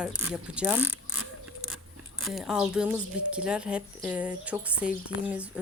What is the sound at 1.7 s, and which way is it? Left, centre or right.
Zipper, centre.